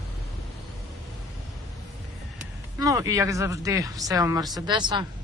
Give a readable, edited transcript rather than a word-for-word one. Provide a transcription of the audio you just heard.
Ну і як завжди, все у Мерседеса.